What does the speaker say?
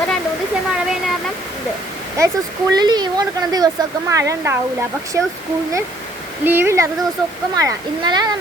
2-3 ദിവസം മഴ പെയ്യുന്ന കാരണം ഇത് ഗൈസ്, സ്കൂളിൽ ലീവ് കൊടുക്കണ ദിവസമൊക്കെ മഴ ഉണ്ടാവില്ല. പക്ഷേ സ്കൂളിൽ ലീവില്ലാത്ത ദിവസമൊക്കെ മഴ. ഇന്നലെ.